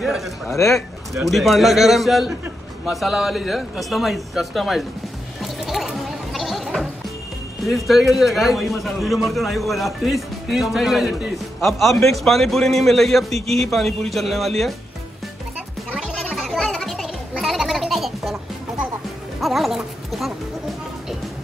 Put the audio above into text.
अरे फूडी पांडा कह रहे हैं स्पेशल मसाला वाली है, कस्टमाइज। 30 થઈ ગઈ છે ગાઈસ. 30 30 થઈ ગઈ છે 30. अब मिक्स पानी पूरी नहीं मिलेगी, अब तीखी ही पानी पूरी चलने वाली है।